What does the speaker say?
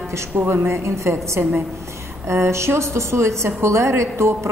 Кишковими інфекціями. Що стосується холери, то